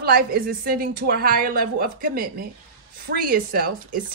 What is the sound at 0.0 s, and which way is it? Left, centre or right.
A woman's voice, right.